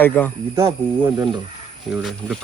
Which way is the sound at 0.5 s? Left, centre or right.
Centre.